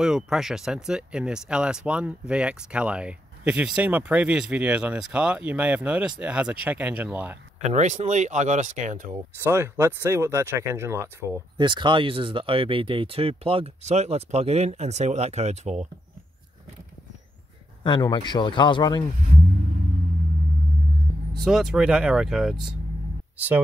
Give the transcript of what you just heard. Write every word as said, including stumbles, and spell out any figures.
Oil pressure sensor in this L S one V X Calais. If you've seen my previous videos on this car, you may have noticed it has a check engine light. And recently I got a scan tool. So let's see what that check engine light's for. This car uses the O B D two plug, so let's plug it in and see what that code's for. And we'll make sure the car's running. So let's read our error codes. So